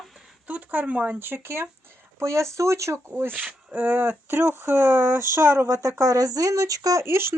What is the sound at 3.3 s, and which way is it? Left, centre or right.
Speech, right.